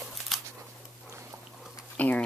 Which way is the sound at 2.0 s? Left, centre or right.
Left.